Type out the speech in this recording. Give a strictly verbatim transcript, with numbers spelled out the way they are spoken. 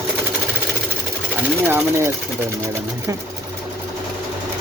అన్నీ ఆమెనే వేసుకుంటుంది మేడం.